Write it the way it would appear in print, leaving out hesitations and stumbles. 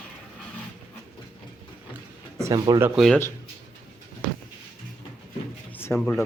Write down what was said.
স্যাম্পলটা কইরার স্যাম্পলটা।